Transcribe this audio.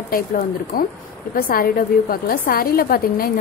டைப்பில் வந்திருக்கும். இப்போ சாரியோட வியூ பார்க்கலாம். சாரியில் பார்த்தீங்கன்னா இந்த